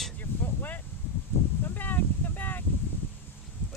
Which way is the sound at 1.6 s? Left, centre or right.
Left.